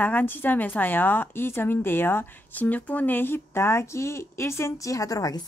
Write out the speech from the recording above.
나간 지점에서요. 이 점인데요. 16분의 힙 더하기 1cm 하도록 하겠습니다.